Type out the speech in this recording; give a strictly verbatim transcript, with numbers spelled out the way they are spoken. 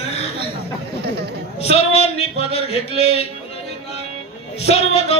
सर्वांनी पदर घेतले. सर्व.